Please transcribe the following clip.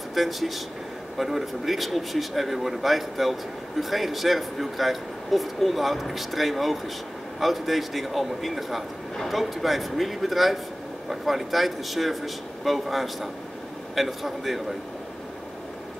Advertenties, waardoor de fabrieksopties er weer worden bijgeteld, u geen reservewiel krijgt of het onderhoud extreem hoog is. Houdt u deze dingen allemaal in de gaten. Koopt u bij een familiebedrijf waar kwaliteit en service bovenaan staan. En dat garanderen wij u.